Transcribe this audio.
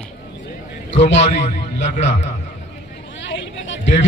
Kumari Lakra.